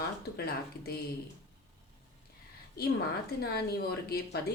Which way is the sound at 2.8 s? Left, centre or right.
Left.